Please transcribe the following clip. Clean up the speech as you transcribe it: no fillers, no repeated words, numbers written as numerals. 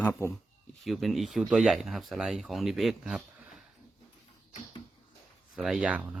ครับผม EQ เป็น EQ ตัวใหญ่นะครับ สไลด์ของ DPX นะครับ สไลด์ยาวนะ